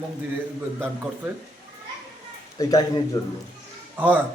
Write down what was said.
মন্দিরে দান করছে। এই কাহিনীর জন্য। হয়।